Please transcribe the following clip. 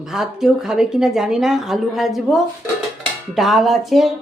ভাত কেউ খাবে কিনা জানি না, আলু ভাজবো, ডাল আছে।